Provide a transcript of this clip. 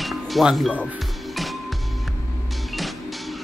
One love.